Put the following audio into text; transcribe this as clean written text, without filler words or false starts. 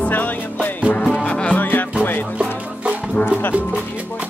Selling and playing, so you have to wait.